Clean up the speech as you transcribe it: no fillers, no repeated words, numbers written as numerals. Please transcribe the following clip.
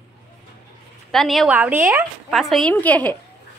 તને એવું આવડે? પાછો એમ કે હે.